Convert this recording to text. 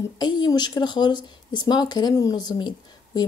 أي مشكلة خالص يسمعوا كلام المنظمين.